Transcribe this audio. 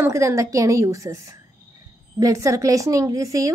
നമുക്കിത് എന്തൊക്കെയാണ് uses? Blood circulation increase ചെയ്യും.